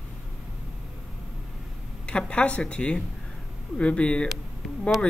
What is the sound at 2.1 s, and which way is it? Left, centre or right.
Speech, centre.